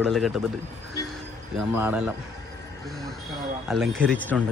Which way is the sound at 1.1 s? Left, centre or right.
Centre.